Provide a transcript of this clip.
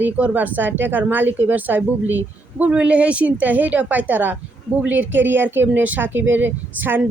করবার চায়, টাকার মালিক হইবার চায় বুবলি। বুবলি হেই চিন্তা হেইটা পাইতারা বুবলির কেরিয়ার কেমনে সাকিবের সাইন।